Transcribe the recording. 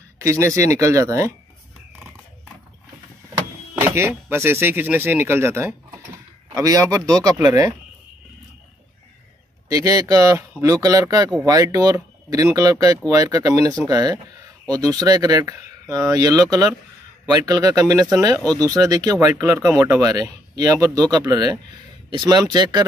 खींचने से ये निकल जाता है। देखिए बस ऐसे ही खींचने से ये निकल जाता है। अभी यहाँ पर दो कपलर हैं, देखिए एक ब्लू कलर का, एक वाइट और ग्रीन कलर का एक वायर का कम्बिनेशन का है, और दूसरा एक red yellow colour white colour का कम्बिनेशन है, और दूसरा देखिए वाइट कलर का मोटा वायर है। ये यहाँ पर दो कपलर है। इसमें हम चेक कर